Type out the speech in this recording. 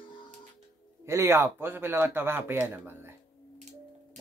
Hiljaa, voisi vielä laittaa vähän pienemmälle.